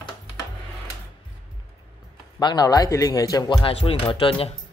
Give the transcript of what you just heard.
Bác nào lấy thì liên hệ cho em qua hai số điện thoại trên nha.